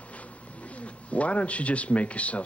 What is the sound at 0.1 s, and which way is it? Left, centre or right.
Speech, left.